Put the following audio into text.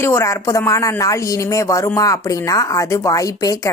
ஒரு அற்புதமான நாள் இனிமே வருமா அப்படின்னா அது வாய்ப்பே.